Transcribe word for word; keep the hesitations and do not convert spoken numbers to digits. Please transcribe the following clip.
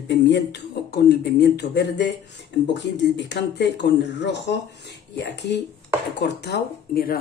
Pimiento con el pimiento verde, un poquito de picante con el rojo, y aquí he cortado, mira.